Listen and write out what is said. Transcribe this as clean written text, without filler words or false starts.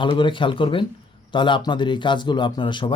ভালো করে খেয়াল করবেন, তাহলে আপনাদের এই কাজগুলো আপনারা সবাই।